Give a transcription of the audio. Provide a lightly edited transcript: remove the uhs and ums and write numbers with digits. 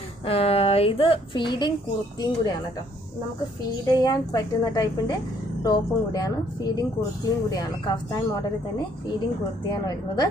ഇത് ഫീഡിങ് കുർത്തിയും കൂടിയാണ് കേട്ടോ. നമുക്ക് ഫീഡ് ചെയ്യാൻ പറ്റുന്ന ടൈപ്പിന്റെ ടോപ്പും കൂടിയാണ്, ഫീഡിങ് കുർത്തിയും കൂടിയാണ്. കഫ്താൻ മോഡലിൽ തന്നെ ഫീഡിങ് കുർത്തിയാണ് വരുന്നത്.